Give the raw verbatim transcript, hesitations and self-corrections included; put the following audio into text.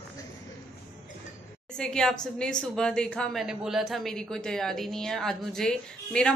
जैसे कि आप सबने सुबह देखा, मैंने बोला था मेरी कोई तैयारी नहीं है। आज मुझे मेरा।